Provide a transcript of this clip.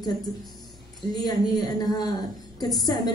يعني أنها كتستعمل.